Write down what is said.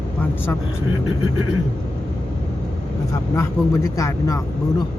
บ้านซับ นะครับนะเบิ่งบรรยากาศพี่น้องเบิ่งดู